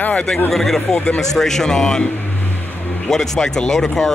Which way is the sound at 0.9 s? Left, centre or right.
Left.